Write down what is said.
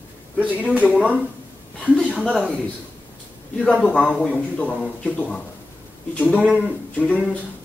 그래서 이런 경우는 반드시 한가닥 하게 돼 있어. 일간도 강하고 용신도 강하고 격도 강하다. 이 정정용.